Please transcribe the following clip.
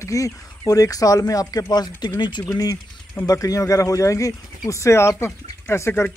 की, और एक साल में आपके पास तिगनी चुगनी बकरियां वगैरह हो जाएंगी। उससे आप ऐसे करके।